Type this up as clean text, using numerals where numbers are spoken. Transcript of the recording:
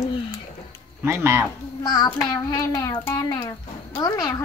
Mấy màu? 1 màu, 2 màu, 3 màu, 4 màu.